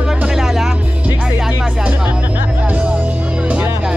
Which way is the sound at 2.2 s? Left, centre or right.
Right.